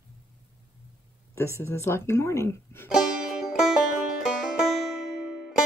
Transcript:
This is his lucky morning.